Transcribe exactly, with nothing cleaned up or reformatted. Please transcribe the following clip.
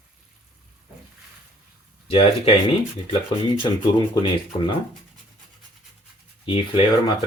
జాజికాయని ఇట్లా కొంచెం తురుముకుని వేసుకుందాం. ఈ ఫ్లేవర్ మాత్రం.